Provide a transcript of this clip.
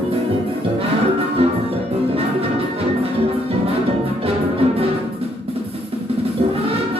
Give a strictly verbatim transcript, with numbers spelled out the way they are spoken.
(no speech)